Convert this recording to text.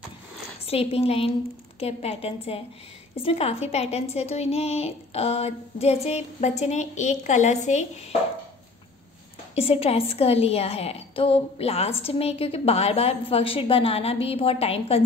Sleeping line के patterns है, इसमें काफ़ी पैटर्न्स है। तो इन्हें जैसे बच्चे ने एक कलर से इसे ट्रेस कर लिया है तो लास्ट में, क्योंकि बार बार वर्कशीट बनाना भी बहुत टाइम।